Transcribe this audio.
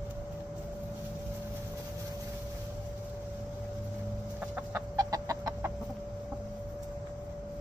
(no speech)